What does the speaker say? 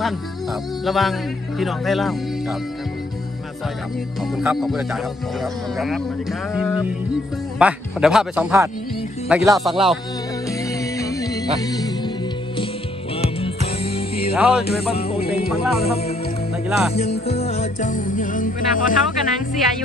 พันธ์ ครับ ระหว่างพี่น้องไทยลาว ครับ มาซอยกัน ขอบคุณครับ ขอบคุณอาจารย์ครับ ขอบคุณครับ ขอบคุณครับ ครับสวัสดีครับ ไป เดี๋ยวพาไปสัมภาษณ์นักกีฬาฝั่งลาวมาแล้วจะไปเบิ่งตัวเต็งฝั่งลาวนะครับนักกีฬา เวลาพอเท่ากับนางเสียอยู่